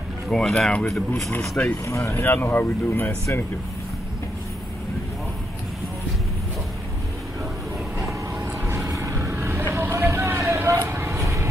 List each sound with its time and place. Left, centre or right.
0.3 s speech: centre
1.6 s speech: left
2.2 s speech: left
8.8 s vehicle: right
9.1 s a sound: right
9.8 s vehicle: right